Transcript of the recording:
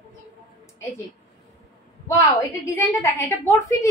এই যে ওয়াও, এটা ডিজাইনটা দেখেন, এটা বরফি।